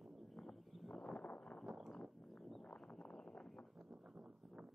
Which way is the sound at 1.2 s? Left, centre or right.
Left.